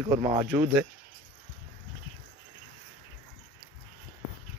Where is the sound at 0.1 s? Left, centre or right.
Centre.